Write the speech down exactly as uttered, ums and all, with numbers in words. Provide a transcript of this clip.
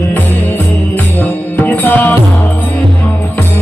Gita.